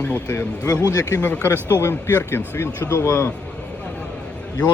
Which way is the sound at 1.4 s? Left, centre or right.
Left.